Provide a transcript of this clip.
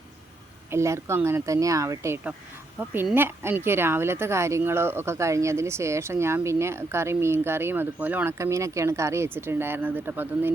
എല്ലാവർക്കും അങ്ങനെ തന്നെ ആവട്ടെ കേട്ടോ. അപ്പോൾ പിന്നെ എനിക്ക് രാവിലത്തെ കാര്യങ്ങളോ ഒക്കെ കഴിഞ്ഞതിന് ശേഷം ഞാൻ പിന്നെ മീൻ കറിയും അതുപോലെ ഉണക്കമീനൊക്കെയാണ് കറി വെച്ചിട്ടുണ്ടായിരുന്നത് കേട്ടോ. അപ്പോൾ അതൊന്നും.